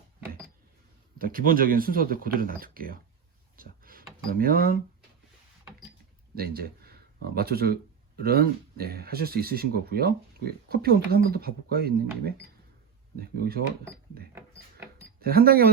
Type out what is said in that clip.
네. 일단 기본적인 순서도 그대로 놔둘게요. 자, 그러면 네, 이제 맛 조절은 네, 하실 수 있으신 거고요. 커피 온도도 한 번 더 봐볼까요? 있는 김에. 네, 여기서 네. 한 단계.